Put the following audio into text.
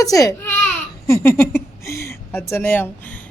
আছে? আচ্ছা নেম।